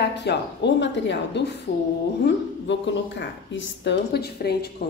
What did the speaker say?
Aqui, ó, o material do forro, vou colocar estampa de frente com